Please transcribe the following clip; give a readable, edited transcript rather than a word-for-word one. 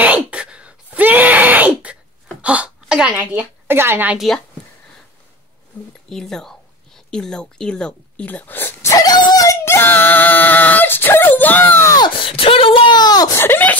Think! Think! Oh, I got an idea. I got an idea. Elo. Elo, elo, elo. To the gosh! To the wall! To the wall! And make